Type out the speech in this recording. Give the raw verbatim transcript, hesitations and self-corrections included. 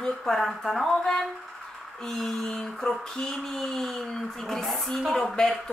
due e quarantanove. I crocchini, i grissini Roberto.